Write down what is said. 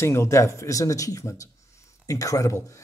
Single death is an achievement. Incredible.